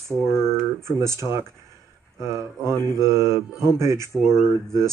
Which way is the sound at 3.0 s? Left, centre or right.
Right.